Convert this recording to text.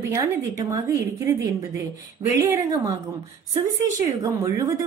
திட்டமாக இருக்கிறது என்பது வெளியரங்கமாகும். சுவிசேஷ யுகம் முழுவதும்.